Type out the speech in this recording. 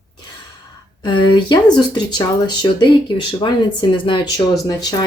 Я зустрічала, що деякі вишивальниці не знають, що означає.